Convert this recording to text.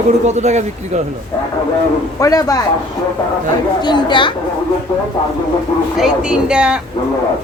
গরু কত টাকা বিক্রি করা হলো? ওটা বাদ, তিনটা, এই তিনটা।